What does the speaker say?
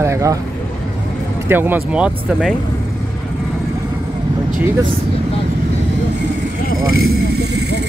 Legal. Aqui tem algumas motos também. Antigas. Ó.